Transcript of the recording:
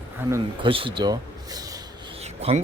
하는 것이죠.